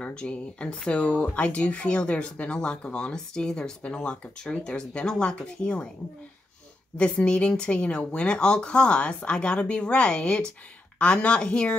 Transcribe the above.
Energy. And so I do feel there's been a lack of honesty. There's been a lack of truth. There's been a lack of healing. This needing to, you know, win at all costs. I got to be right. I'm not here.